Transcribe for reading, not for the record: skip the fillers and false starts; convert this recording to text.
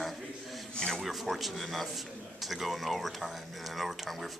You know, we were fortunate enough to go into overtime, and in overtime we were